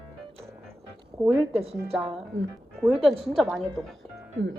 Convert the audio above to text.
고1 때 진짜 응. 고1 때는 진짜 많이 했던 것 같아. 응.